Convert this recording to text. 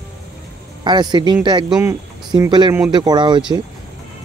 আর সেটিংটা একদম সিম্পলের মধ্যে করা হয়েছে।